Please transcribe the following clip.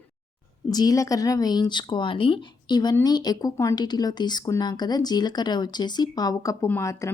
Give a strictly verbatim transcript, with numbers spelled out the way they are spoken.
జీలకర్ర వేయించుకోవాలి. ఇవన్నీ ఎక్కువ క్వాంటిటీలో తీసుకున్నాం కదా, జీలకర్ర వచ్చేసి పావు కప్పు మాత్రమే.